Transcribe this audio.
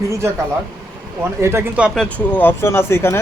ফিরোজা colour. এটা কিন্তু আপনার অপশন আছে এখানে।